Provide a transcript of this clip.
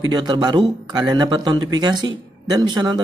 Video terbaru, kalian dapat notifikasi dan bisa nonton.